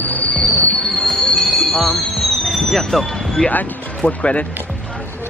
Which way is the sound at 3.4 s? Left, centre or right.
Left.